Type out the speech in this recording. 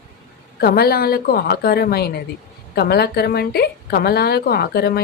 కమలాలకు ఆకారమైనది. కమలాకరం అంటే కమలాలకు ఆకారమైన.